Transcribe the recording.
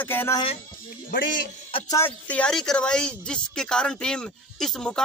कहना है बड़ी अच्छा तैयारी करवाई जिसके कारण टीम इस मुकाम।